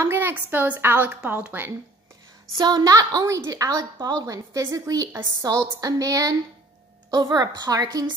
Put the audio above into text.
I'm going to expose Alec Baldwin. So not only did Alec Baldwin physically assault a man over a parking